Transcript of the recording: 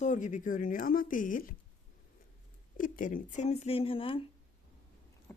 Zor gibi görünüyor ama değil. İplerimi temizleyeyim hemen.